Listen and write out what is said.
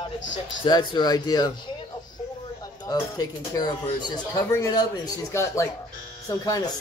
So that's her idea of taking care of her, is just covering it up, and she's got like some kind of